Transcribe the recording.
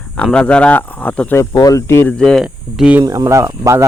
আমরা যারা অথচ পোলট্রির যে ডিম আমরা বাজার।